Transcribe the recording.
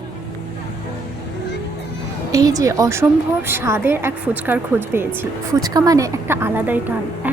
এই যে অসম্ভব স্বাদের এক ফুচকার খোঁজ পেয়েছি। ফুচকা মানে একটা আলাদাই টান।